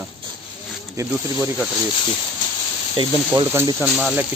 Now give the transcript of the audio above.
ये दूसरी बोरी कट रही है इसकी, एकदम कोल्ड कंडीशन माल है।